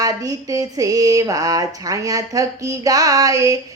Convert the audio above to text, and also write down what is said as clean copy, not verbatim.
દિત સેવા છાયા થકી ગાયે.